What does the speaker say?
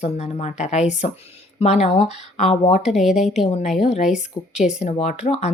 అనమాట రైస్. మనం ఆ వాటర్ ఏదైతే ఉన్నాయో రైస్ కుక్ చేసిన వాటరు.